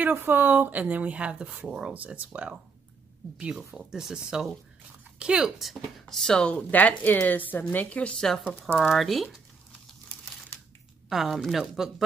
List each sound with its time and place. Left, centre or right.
0.0 s speech: right; by 5.5 s centre
6.0 s speech: centre
6.5 s a woman's voice: left
8.7 s speech: centre
11.1 s speech: centre